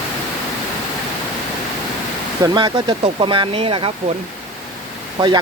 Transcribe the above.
ส่วนมากก็จะตกประมาณนี้แหละครับฝน พออยาก